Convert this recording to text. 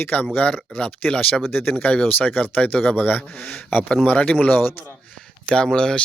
कामगार राबतील अशा पद्धतीने काय व्यवसाय करता येतो का बघा. आपण मराठी मुलं आहोत, त्यामुळं.